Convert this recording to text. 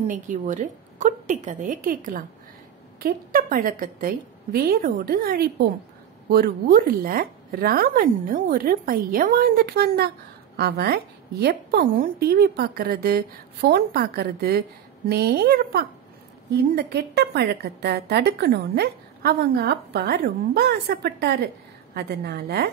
இன்னைக்கு ஒரு குட்டி கதையை கேட்கலாம். கெட்ட பழக்கத்தை வேரோடு அழிப்போம். ஒரு ஊர்ல ராமன்னு ஒரு பையன் வாழ்ந்துட்டு வந்தான். அவன் எப்பவும் டிவி பாக்குறது, போன் பாக்குறது நேர்ப்பான். இந்த கெட்ட பழக்கத்தை தடுக்கணும்னு அவங்க அப்பா ரொம்ப ஆசைப்பட்டாரு. அதனால